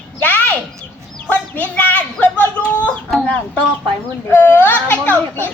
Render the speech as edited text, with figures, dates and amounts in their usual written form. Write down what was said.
ยาย เพิ่นปิดร้าน เพิ่นบ่อยู่ เอาร้านต่อไปพุ่นเด้ เออ เขาเจ้าปิด